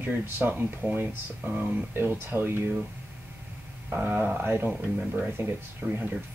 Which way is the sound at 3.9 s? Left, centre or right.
Right.